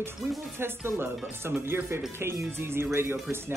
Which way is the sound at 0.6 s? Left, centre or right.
Right.